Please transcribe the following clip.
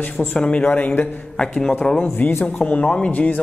Acho que funciona melhor ainda aqui no Motorola Vision, como o nome diz, é